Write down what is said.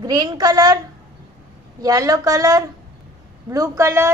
Green colour, yellow colour, blue colour.